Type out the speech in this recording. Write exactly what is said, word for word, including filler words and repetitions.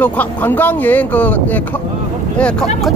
그 관- 관광 여행 그, 예, 커, 예, 커,